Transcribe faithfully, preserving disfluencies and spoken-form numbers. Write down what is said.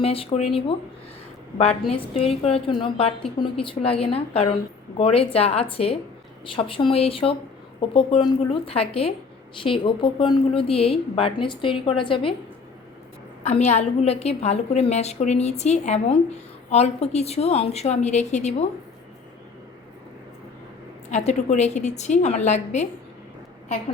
Mash করে নিব। বার্ডনেস্ট তৈরি করার জন্য বাড়তি কোনো কিছু লাগে না, কারণ গড়ে যা আছে সবসময় এইসব উপকরণগুলো থাকে, সেই উপকরণগুলো দিয়েই বার্ডনেস্ট তৈরি করা যাবে। আমি আলুগুলোকে ভালো করে ম্যাশ করে নিয়েছি এবং অল্প কিছু অংশ আমি রেখে দিব, এতটুকু রেখে দিচ্ছি, আমার লাগবে। এখন।